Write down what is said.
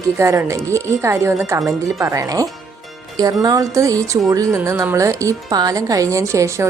ഇടുക്കിക്കാരുണ്ടെങ്കിൽ ഈ കാര്യം ഒന്ന് കമൻറ്റിൽ പറയണേ. എറണാകുളത്ത് ഈ ചൂടിൽ നിന്ന് നമ്മൾ ഈ പാലം കഴിഞ്ഞതിന് ശേഷം.